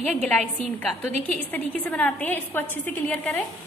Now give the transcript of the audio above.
Glycine का। तो देखिए इस तरीके से बनाते हैं, इसको अच्छे से क्लियर करें।